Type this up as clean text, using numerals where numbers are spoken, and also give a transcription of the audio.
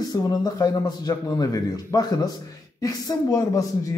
Sıvının da kaynama sıcaklığını veriyor. Bakınız, X'in buhar basıncı.